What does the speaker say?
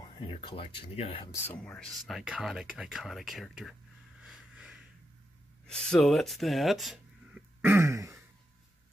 In your collection. You gotta have him somewhere. It's an iconic, iconic character. So that's that.